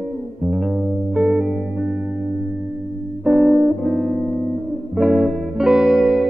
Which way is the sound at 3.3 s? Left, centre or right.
Centre.